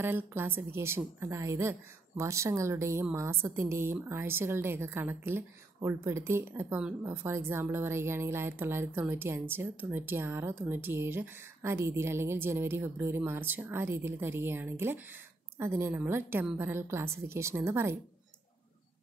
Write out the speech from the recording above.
Classification, അതായത് വർഷങ്ങളുടെയും മാസത്തിന്റെയും ആഴ്ചകളുടെയൊക്കെ കണക്കിൽ ഉൾപ്പെടുത്തി. ഇപ്പം ഫോർ എക്സാമ്പിൾ പറയുകയാണെങ്കിൽ 1995, 96, 97 ആ രീതിയിൽ, അല്ലെങ്കിൽ ജനുവരി, ഫെബ്രുവരി, മാർച്ച് ആ രീതിയിൽ തരികയാണെങ്കിൽ അതിനെ നമ്മൾ ടെമ്പറൽ ക്ലാസിഫിക്കേഷൻ എന്ന് പറയും.